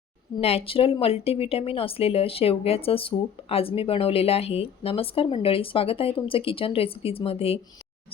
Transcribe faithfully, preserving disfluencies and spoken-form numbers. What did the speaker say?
Natural multivitamin असलेलं शेवग्याचं soup आज मी बनवलेलं आहे. नमस्कार मंडळी, स्वागत आहे तुमचं किचन रेसिपीजमध्ये.